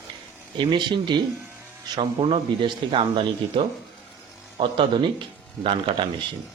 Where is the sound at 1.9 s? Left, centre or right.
Right.